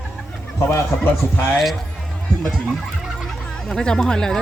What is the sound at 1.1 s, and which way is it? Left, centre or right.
Speech, left.